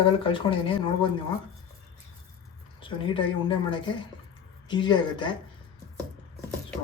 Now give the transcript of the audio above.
ಕಲ್ಸ್ಕೊಂಡಿದ್ದೀನಿ, ನೋಡ್ಬೋದು ನೀವು. ಸೊ ನೀಟಾಗಿ ಉಂಡೆ ಮಾಡೋಕ್ಕೆ ಈಸಿ ಆಗುತ್ತೆ. ಸೊ.